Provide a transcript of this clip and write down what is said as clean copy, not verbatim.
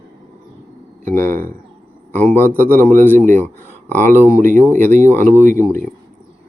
என்ன, அவன் பார்த்தா தான் நம்மள என்ன செய்ய முடியும்? ஆளவும் முடியும், எதையும் அனுபவிக்க முடியும்.